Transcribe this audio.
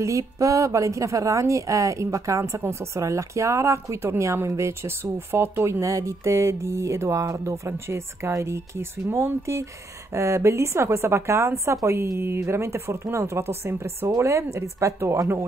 Clip, Valentina Ferragni è in vacanza con sua sorella Chiara. Qui torniamo invece su foto inedite di Edoardo, Francesca e Ricky sui monti. Bellissima questa vacanza, poi veramente fortuna, hanno trovato sempre sole rispetto a noi.